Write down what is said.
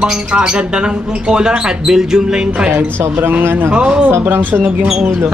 Bang kaganda ng collar kahit Belgium line pa yan. Kahit sobrang ano, sobrang sunog yung ulo.